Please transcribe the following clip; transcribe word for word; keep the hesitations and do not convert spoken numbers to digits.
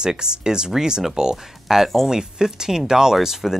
Is reasonable at only fifteen dollars for the